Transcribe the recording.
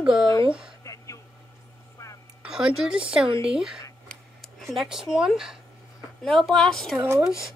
Go. 170. Next one, no Blastos.